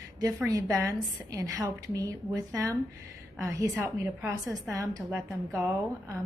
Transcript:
different events and helped me with them. He's helped me to process them, to let them go.